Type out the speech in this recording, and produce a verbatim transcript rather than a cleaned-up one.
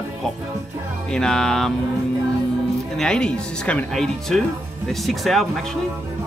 Pop in um in the eighties. This came in eighty-two. Their sixth album, actually.